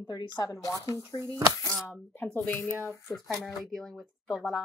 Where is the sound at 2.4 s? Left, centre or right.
Left.